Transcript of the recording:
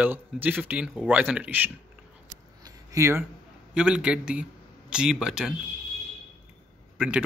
G15 Ryzen Edition. Here you will get the G button printed.